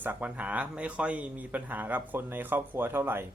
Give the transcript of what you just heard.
สรรคปัญหา ไม่ค่อยมีปัญหากับคนในครอบครัวเท่าไหร่